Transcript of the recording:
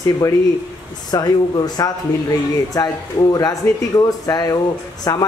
से बड़ी सहयोग और साथ मिल रही है, चाहे वो राजनीतिक हो, चाहे वो सामाजिक।